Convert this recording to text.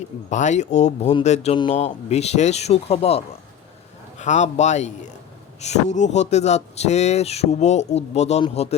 ভাই ও বোনদের জন্য বিশেষ সুখবর। হ্যাঁ ভাই, শুরু হতে যাচ্ছে, শুভ উদ্বোধন হতে।